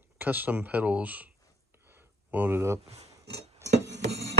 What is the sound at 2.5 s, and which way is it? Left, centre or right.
Speech, right.